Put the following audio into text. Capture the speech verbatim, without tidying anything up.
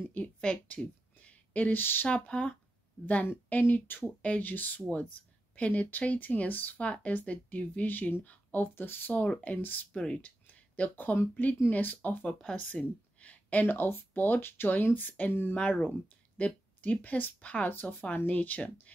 Effective. It is sharper than any two-edged swords, penetrating as far as the division of the soul and spirit, the completeness of a person, and of both joints and marrow, the deepest parts of our nature.